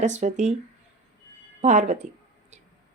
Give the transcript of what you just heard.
Saraswati, Parvati.